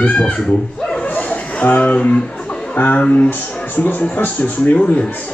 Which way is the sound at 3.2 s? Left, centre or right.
Left.